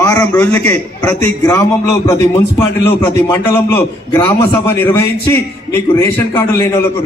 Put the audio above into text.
వారం రోజులకే ప్రతి గ్రామంలో, ప్రతి మున్సిపాలిటీలో, ప్రతి మండలంలో గ్రామ సభ నిర్వహించి మీకు రేషన్ కార్డు లేని వాళ్ళకు.